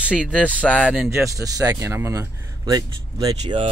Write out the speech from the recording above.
See this side in just a second. I'm gonna let you.